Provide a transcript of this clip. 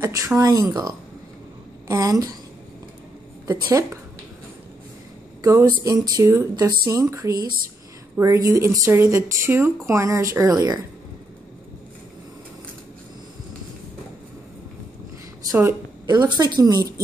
A triangle, and the tip goes into the same crease where you inserted the two corners earlier. So it looks like you made